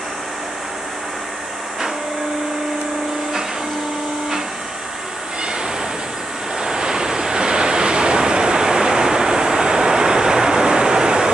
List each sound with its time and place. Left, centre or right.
6.6 s vehicle: centre